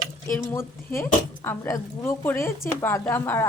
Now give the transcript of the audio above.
এর মধ্যে আমরা গুঁড়ো করে যে বাদাম আর